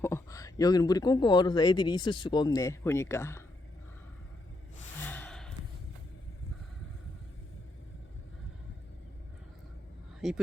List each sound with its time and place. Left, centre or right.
0.0 s speech: centre
4.9 s gasp: centre
10.2 s speech: centre